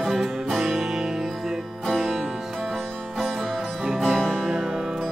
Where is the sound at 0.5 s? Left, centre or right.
Centre.